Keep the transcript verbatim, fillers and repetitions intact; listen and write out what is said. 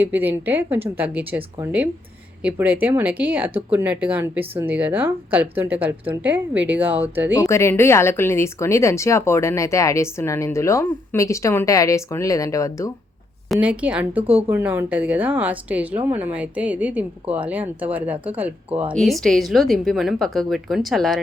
తీపి తింటే కొంచెం తగ్గించేసుకోండి. ఇప్పుడైతే మనకి అతుక్కున్నట్టుగా అనిపిస్తుంది కదా, కలుపుతుంటే కలుపుతుంటే విడిగా అవుతుంది. ఒక రెండు యాలకుల్ని తీసుకొని దంచి ఆ పౌడర్ని అయితే యాడ్ చేస్తున్నాను ఇందులో. మీకు ఇష్టం ఉంటే యాడ్ చేసుకోండి, లేదంటే వద్దు. గిన్నెకి అంటుకోకుండా ఉంటుంది కదా, ఆ స్టేజ్లో మనమైతే ఇది దింపుకోవాలి. అంతవరకు దాకా కలుపుకోవాలి. ఈ స్టేజ్లో దింపి మనం పక్కకు పెట్టుకొని చల్లార.